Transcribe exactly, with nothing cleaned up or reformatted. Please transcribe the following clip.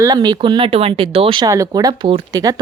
మీకున్నటువంటి దోషాలు కూడా పూర్తిగా.